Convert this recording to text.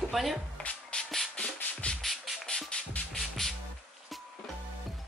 Kupanje.